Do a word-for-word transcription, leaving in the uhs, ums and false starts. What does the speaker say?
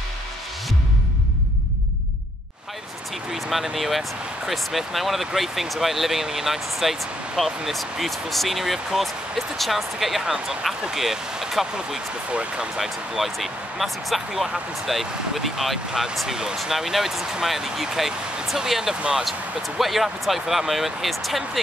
Hi, this is T three's man in the U S, Chris Smith. Now, one of the great things about living in the United States, apart from this beautiful scenery, of course, is the chance to get your hands on Apple gear a couple of weeks before it comes out in Blighty. And that's exactly what happened today with the iPad two launch. Now, we know it doesn't come out in the U K until the end of March, but to whet your appetite for that moment, here's ten things.